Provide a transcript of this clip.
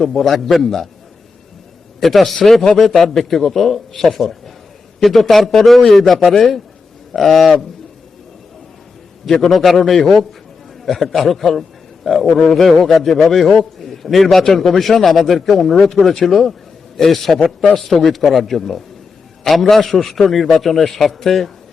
বক্তব্য রাখবেন না, এটা স্রেফ হবে তার ব্যক্তিগত সফর। কিন্তু তারপরেও এই ব্যাপারে যে কোনো কারণেই হোক, কারো কারো অনুরোধে হোক আর যেভাবেই হোক, নির্বাচন কমিশন আমাদেরকে অনুরোধ করেছিল এই সফরটা স্থগিত করার জন্য। আমরা সুষ্ঠু নির্বাচনের স্বার্থে।